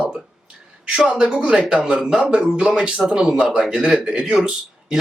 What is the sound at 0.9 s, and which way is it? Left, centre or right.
Speech, centre.